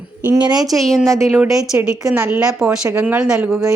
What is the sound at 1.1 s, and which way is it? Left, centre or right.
Speech, right.